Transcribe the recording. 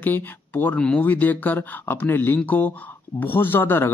के porn movie देखकर अपने लिंग को बहुत ज़्यादा।